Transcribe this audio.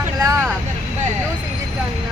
இவ்வளோ செஞ்சிருக்காங்களா?